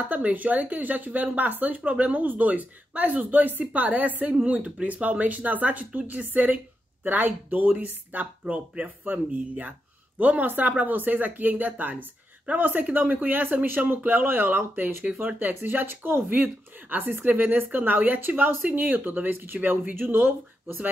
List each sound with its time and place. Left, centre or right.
0.1 s a woman's voice: right